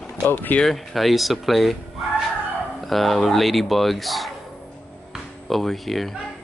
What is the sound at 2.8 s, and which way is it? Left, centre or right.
Speech, centre.